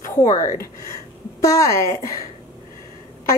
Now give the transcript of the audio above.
Poured, but I